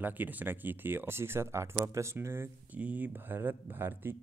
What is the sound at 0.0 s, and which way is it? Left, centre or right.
Speech, right.